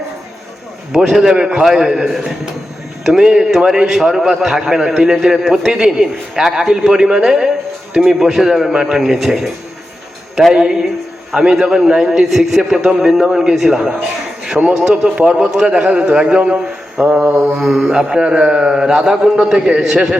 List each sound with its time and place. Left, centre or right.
0.9 s a man's voice: centre
10.5 s a man's voice: centre
17.1 s mantra: right
17.6 s a man's voice: centre